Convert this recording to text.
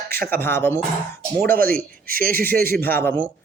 తక్షక భావము, మూడవది శేషశేషి భావము.